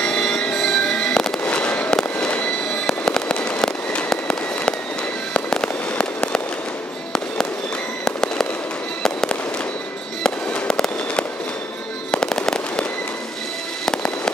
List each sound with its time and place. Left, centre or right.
0.0 s fireworks: centre
5.3 s fireworks: centre
8.0 s fireworks: centre